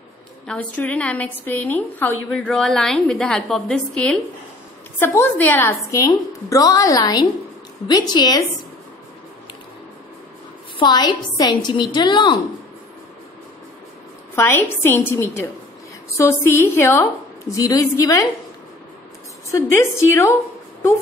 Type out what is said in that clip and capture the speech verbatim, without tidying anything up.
Now student, I am explaining how you will draw a line with the help of the scale. Suppose they are asking draw a line which is five centimeter long. five centimeter. So see here zero is given. So this zero to